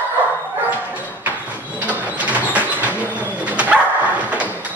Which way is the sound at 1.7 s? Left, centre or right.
Right.